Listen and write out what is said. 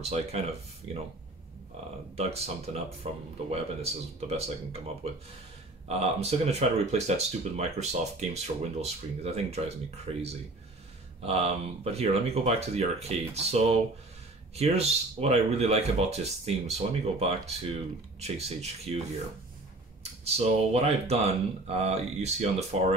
So I kind of, dug something up from the web, and this is the best I can come up with. I'm still going to try to replace that stupid Microsoft Games for Windows screen, because that thing drives me crazy. But here, let me go back to the arcade. So here's what I really like about this theme. So let me go back to Chase HQ here. So what I've done, you see on the far